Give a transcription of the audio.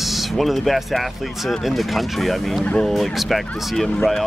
One of the best athletes in the country. I mean, we'll expect to see him right